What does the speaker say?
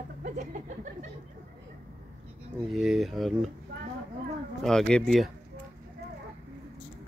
ये हर्न आगे भी है।